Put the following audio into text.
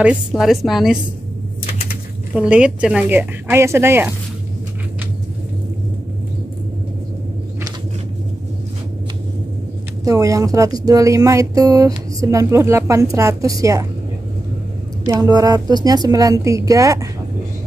Laris, laris manis. Pelit cenah ge. Aya sadaya. Tuh yang 125 itu 98 100 ya. Yang 200-nya 93.